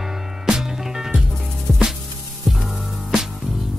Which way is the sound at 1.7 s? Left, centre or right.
Centre.